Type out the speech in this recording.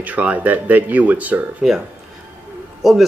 Try that you would serve? Yeah.